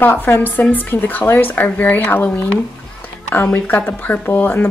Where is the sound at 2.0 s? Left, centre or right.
Left.